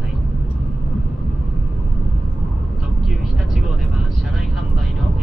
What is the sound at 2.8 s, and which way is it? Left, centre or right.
Vehicle, centre.